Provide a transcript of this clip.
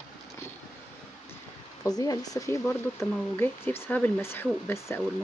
فظيع. لسه فيه برضو التموجات دي بسبب المسحوق بس أو.